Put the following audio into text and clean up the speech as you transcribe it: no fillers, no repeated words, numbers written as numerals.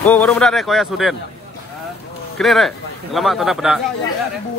Oh, baru meda deh koya Sudin. Kini re, lama tu dah peda.